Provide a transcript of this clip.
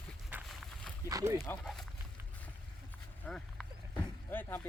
คิดด้วยเอา เฮ้ยทำ